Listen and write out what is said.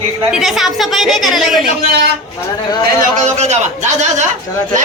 तिथे साफसफाई नाही करायला गेले. लवकर लवकर जावा, जा जा जा.